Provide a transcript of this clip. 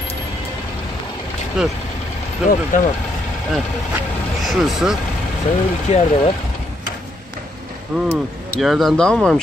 Dur. Dur, dur. Yok, Tamam. Şurası. Sanırım iki yerde var. Yerden daha mı varmış?